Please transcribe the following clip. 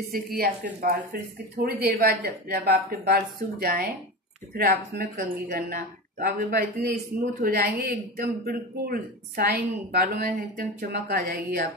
जिससे कि आपके बाल फिर इसकी थोड़ी देर बाद जब आपके बाल सूख जाएं तो फिर आप उसमें कंघी करना, तो आपके बाल इतने स्मूथ हो जाएंगे, एकदम बिल्कुल शाइन, बालों में एकदम चमक आ जाएगी आप।